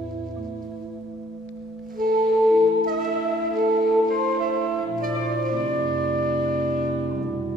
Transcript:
(no speech)